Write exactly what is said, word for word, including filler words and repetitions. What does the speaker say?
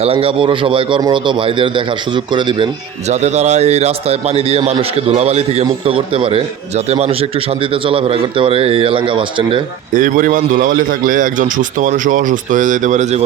এলেঙ্গা পৌরসভায় কর্মরত ভাইদের দেখার সুযোগ করে দিবেন, যাতে তারা এই রাস্তায় পানি দিয়ে মানুষকে ধুলাবালি থেকে মুক্ত করতে পারে, যাতে মানুষ একটু শান্তিতে চলাফেরা করতে পারে এই এলেঙ্গা বাস স্ট্যান্ডে। এই পরিমাণ ধুলাবালি থাকলে একজন সুস্থ মানুষও অসুস্থ হয়ে যেতে পারে যে।